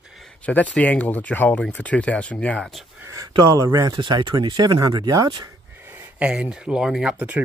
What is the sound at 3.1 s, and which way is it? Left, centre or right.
Speech, right.